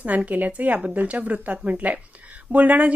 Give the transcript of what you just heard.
स्नान केल्याचं याबद्दलच्या वृत्तात म्हटलंय. बुलडाणा.